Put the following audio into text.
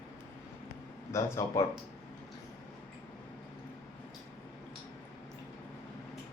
இதான் சாப்பாடு.